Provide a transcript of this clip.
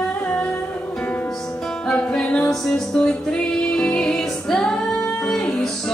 Apenas estoy triste y